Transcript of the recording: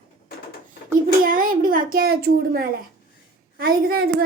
இப்படி அதான் இப்படி வைக்காத சூடு மேலே. அதுக்கு தான் இது.